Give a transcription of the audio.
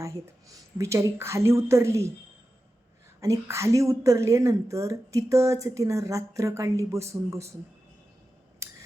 आहेत. बिचारी खाली उतरली आणि खाली उतरल्यानंतर तिथंच तिनं रात्र काढली बसून बसून.